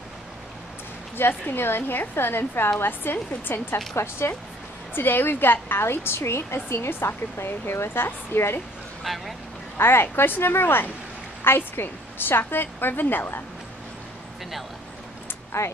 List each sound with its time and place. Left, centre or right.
1.1 s a woman's voice: left
3.9 s a woman's voice: left
4.9 s a woman's voice: left
9.0 s speech: centre
9.8 s a woman's voice: left
15.5 s a woman's voice: left